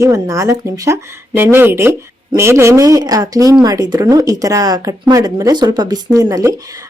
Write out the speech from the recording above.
ಒಂದು 4 ನಿಮಿಷ ನೆನೆ ಇಡಿ. ಮೇಲೇನೆ ಕ್ಲೀನ್ ಮಾಡಿದ್ರು ಈ ಥರ ಕಟ್ ಮಾಡಿದ್ಮೇಲೆ ಸ್ವಲ್ಪ ಬಿಸಿನೀರಿನಲ್ಲಿ.